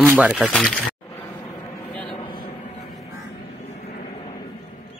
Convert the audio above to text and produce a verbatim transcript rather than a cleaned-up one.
Number Kasam.